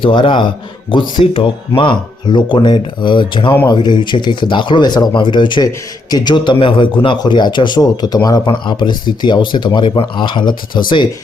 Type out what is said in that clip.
દ્વારા ગુજસીટોકમાં લોકોને જણાવવામાં આવી રહ્યું છે કે એક દાખલો બેસાડવામાં આવી રહ્યો છે કે જો તમે હવે ગુનાખોરી આચરશો તો તમારા પણ આ પરિસ્થિતિ આવશે, તમારે પણ આ હાલત થશે.